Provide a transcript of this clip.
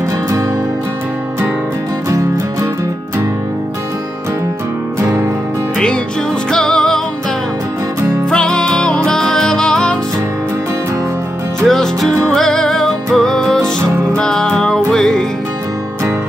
Angels come down from the heavens just to help us on our way.